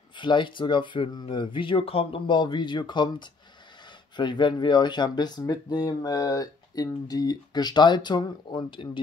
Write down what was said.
Vielleicht sogar für ein Video kommt, Umbauvideo kommt. Vielleicht werden wir euch ja ein bisschen mitnehmen in die Gestaltung und in die